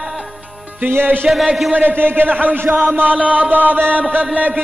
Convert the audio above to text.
Tu yê şevekî were têkeve hewşa mala bavê em qeflekî.